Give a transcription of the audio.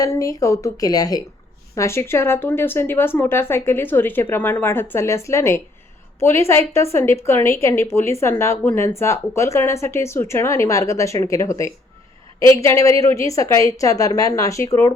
यांनी कौतुक केले आहे. नाशिक शहरातून दिवसेंदिवस मोटारसायकली चोरीचे प्रमाण वाढत चालले असल्याने पोलीस आयुक्त संदीप कर्णिक यांनी पोलिसांना गुन्ह्यांचा उकल करण्यासाठी सूचना आणि मार्गदर्शन केले होते. 1 जानेवारी रोजी सकाळीच्या दरम्यान नाशिक रोड.